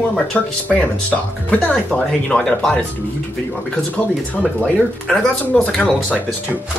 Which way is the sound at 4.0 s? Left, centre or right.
Centre.